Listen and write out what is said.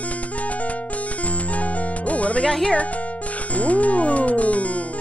Ooh, what do we got here? Ooh.